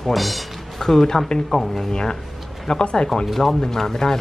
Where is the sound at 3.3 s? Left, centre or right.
Centre.